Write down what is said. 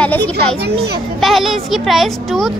पहले इसकी प्राइस 2।